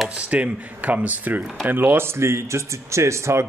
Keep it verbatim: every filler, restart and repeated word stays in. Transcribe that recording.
Stem comes through. And lastly, just to test how